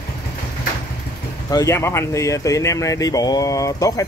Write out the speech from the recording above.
Thời gian bảo hành thì tùy anh em đi bộ tốt hay.